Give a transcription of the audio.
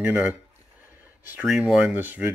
I'm going to streamline this video.